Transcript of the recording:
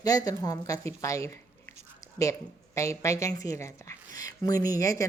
ยายจันหอมก็สิไป แบบไปจั่งซี้ล่ะจ้ะ มื้อนี้ยายจัน